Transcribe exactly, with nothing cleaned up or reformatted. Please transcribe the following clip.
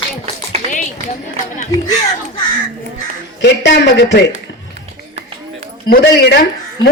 எட்டாம் வகுப்பு முதல் இடம்.